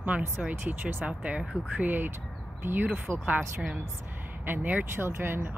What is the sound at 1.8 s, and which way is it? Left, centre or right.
A woman's voice, right.